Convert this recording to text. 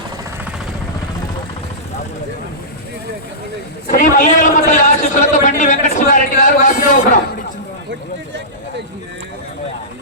శ్రీ మల్యాలమ్మ తల్లి ఆశీస్సులతో బండి వెంకట శివారెడ్డి గారు, వాసుదేవపురం.